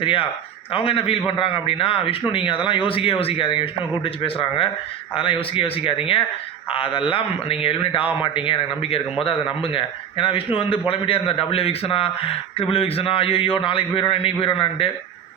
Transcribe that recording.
சரியா? அவங்க என்ன ஃபீல் பண்ணுறாங்க அப்படின்னா, விஷ்ணு நீங்கள் அதெல்லாம் யோசிக்கவே யோசிக்காதீங்க. விஷ்ணு கூப்பிட்டு வச்சு பேசுகிறாங்க, அதெல்லாம் யோசிக்க யோசிக்காதீங்க, அதெல்லாம் நீங்கள் எலிமினேட் ஆக மாட்டீங்க, எனக்கு நம்பிக்கை இருக்கும் போது அதை நம்புங்க. ஏன்னா விஷ்ணு வந்து புலம்பிட்டே இருந்தார், டபுள் எவிக்ஷனா ட்ரிபிள் எவிக்ஷனா, ஐயோ நாளைக்கு போயிடுவேன் இன்னைக்கு போயிடுவேன்ட்டு.